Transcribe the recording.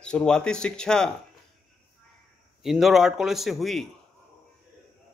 शुरुआती शिक्षा Indore art college से हुई।